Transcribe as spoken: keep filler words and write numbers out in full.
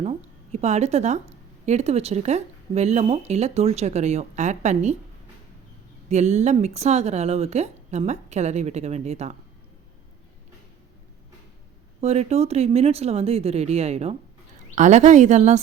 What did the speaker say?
இப்போ அடுத்ததாக எடுத்து வச்சுருக்க வெல்லமோ இல்லை தூள் சர்க்கரையோ ஆட் பண்ணி இது எல்லாம் மிக்ஸ் ஆகிற அளவுக்கு நம்ம கிளறி விட்டுக்க வேண்டியதுதான். ஒரு டூ த்ரீ மினிட்ஸில் வந்து இது ரெடி ஆகிடும். அழகாக இதெல்லாம்.